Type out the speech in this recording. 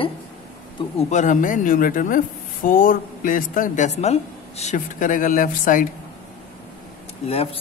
तो ऊपर हमें न्यूमरेटर में 4 प्लेस तक डेसिमल शिफ्ट करेगा लेफ्ट साइड।